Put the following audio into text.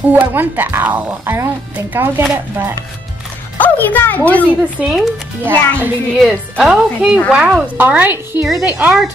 Ooh, I want the owl. I don't think I'll get it, but... Oh, you got Oh, is he the same? Yeah. I think he is. Okay, wow. All right, here they are.